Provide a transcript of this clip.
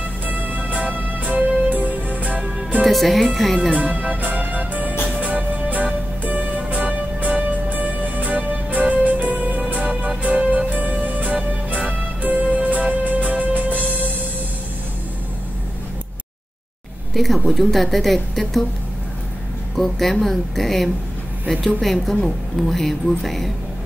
Chúng ta sẽ hát hai lần. Tiết học của chúng ta tới đây kết thúc. Cô cảm ơn các em và chúc các em có một mùa hè vui vẻ.